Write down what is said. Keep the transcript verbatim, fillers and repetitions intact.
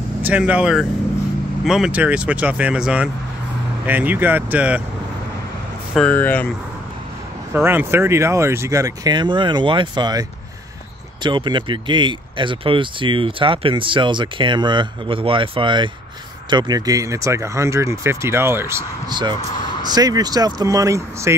ten dollar momentary switch off Amazon, and you got, uh, for, um, for around thirty dollars, you got a camera and a Wi-Fi to open up your gate, as opposed to Toppin sells a camera with Wi-Fi to open your gate, and it's like a hundred and fifty dollars. So save yourself the money, save